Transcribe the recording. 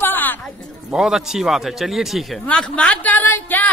बहुत अच्छी बात है, चलिए ठीक है। मार डाला क्या?